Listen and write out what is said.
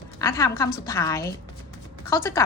อ่ะถามคำสุดท้าย เขาจะกลับ